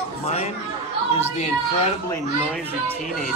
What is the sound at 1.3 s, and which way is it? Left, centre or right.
Speech, left.